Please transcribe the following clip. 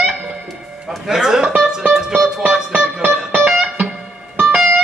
Up there? That's it. That's it. Just do it twice, then we come in.